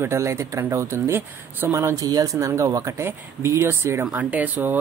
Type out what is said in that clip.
ట్విట్టర్లో అయితే ట్రెండ్ అవుతుంది. సో మనం చేయాల్సిందనగా ఒకటే, వీడియోస్ చేయడం. అంటే సో